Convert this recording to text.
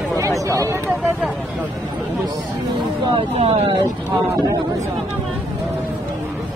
我们现在在。